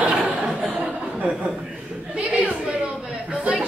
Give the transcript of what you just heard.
Maybe a little bit, but like.